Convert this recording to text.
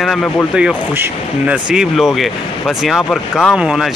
ना, मैं बोलता हूँ ये खुश नसीब लोग हैं, बस यहाँ पर काम होना।